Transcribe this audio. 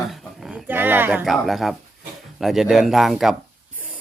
เดี๋ยวเราจะกลับแล้วครับ เราจะเดินทางกลับ